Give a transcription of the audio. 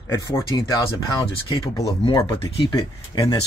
At 14,000 pounds, it's capable of more, but to keep it in this